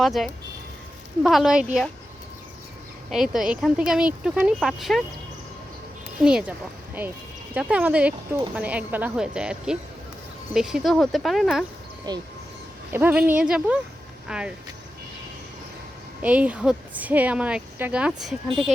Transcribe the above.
যায়, ভালো আইডিয়া। এই তো এখান থেকে আমি একটুখানি পাট শাক নিয়ে যাব, এই যাতে আমাদের একটু মানে একবেলা হয়ে যায় আর কি, বেশি তো হতে পারে না। এই এভাবে নিয়ে যাব। আর এই হচ্ছে আমার একটা গাছ, এখান থেকে।